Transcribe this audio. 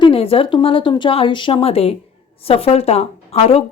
जर तुम्हाला तुमच्या आयुष्यामध्ये सफलता, आरोग्य.